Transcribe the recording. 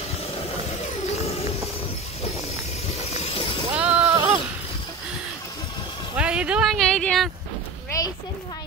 Whoa! What are you doing, Adrian? Racing.